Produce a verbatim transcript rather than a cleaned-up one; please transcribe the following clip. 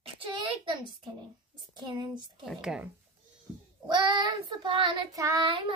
Tricked. I'm just kidding. Just kidding. Just kidding. Okay. Once upon a time.